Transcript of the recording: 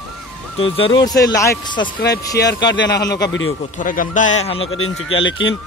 तो ज़रूर से like subscribe share कर देना हम लोग का वीडियो को। थोड़ा गंदा है हम लोग का तिनसुकिया, लेकिन।